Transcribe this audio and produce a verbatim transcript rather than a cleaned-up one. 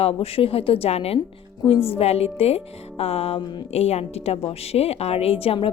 অবশ্যই হয়তো জানেন, কুইন্স ভ্যালিতে এই আন্টিটা বসে। আর এই যে আমরা।